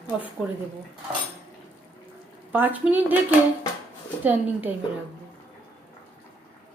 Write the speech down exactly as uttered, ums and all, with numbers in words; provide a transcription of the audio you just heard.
Of করে দেব। পাঁচ minute ঢেকে স্ট্যান্ডিং টাইমে রাখবো।